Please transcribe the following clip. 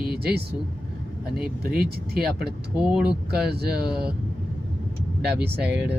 જઈશું અને બ્રિજથી આપણે થોડુંક જ ડાબી સાઈડ.